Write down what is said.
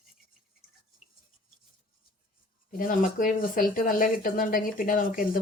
പിന്നെ നമുക്ക് റിസൾട്ട് നല്ല കിട്ടുന്നുണ്ടെങ്കിൽ പിന്നെ നമുക്ക് എന്ത്.